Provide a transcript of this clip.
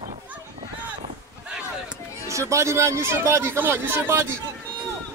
Use your body, man. Use your body. Come on, use your body.